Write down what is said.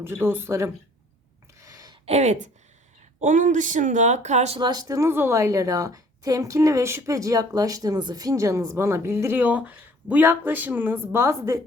Dostlarım. Evet. Onun dışında karşılaştığınız olaylara temkinli ve şüpheci yaklaştığınızı fincanınız bana bildiriyor. Bu yaklaşımınız bazı